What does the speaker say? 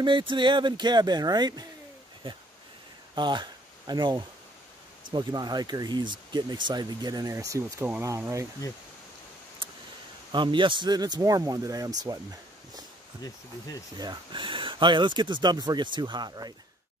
Made it to the Avon Cabin, right? Yeah. I know Smoky Mountain Hiker, he's getting excited to get in there and see what's going on, right? Yeah. Yes, and it's warm one today. I'm sweating. Yes, it is. Yeah. All right, let's get this done before it gets too hot, right?